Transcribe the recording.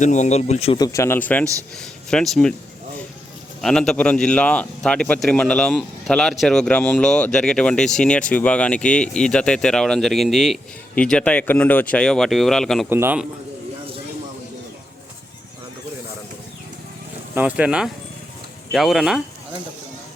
Ongole bulls YouTube channel. Friends, Anantapuram జిల్లా తాటిపత్రి మండలం తలారి చెరువు గ్రామంలో జరిగేటువంటి సీనియర్స్ విభాగానికి ఈ జత అయితే రావడం జరిగింది. ఈ జత ఎక్కడి నుండి వచ్చాయో వాటి వివరాలు కనుక్కుందాం. నమస్తే అన్న, యా ఊరన్నా?